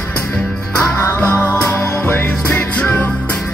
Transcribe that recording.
I'll always be true.